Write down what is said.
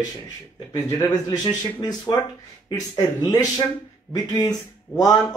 Relationship. That means database relationship means what? It's a relation between one